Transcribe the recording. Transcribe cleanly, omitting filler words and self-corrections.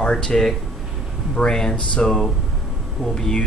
Arctic brand, so we'll be